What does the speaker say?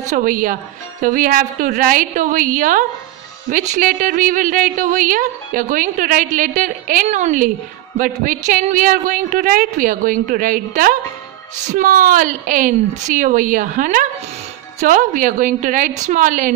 Over here. So we have to write over here. Which letter we will write over here? We are going to write letter N only. But which N we are going to write? We are going to write the small n. See over here, hai na? So we are going to write small n.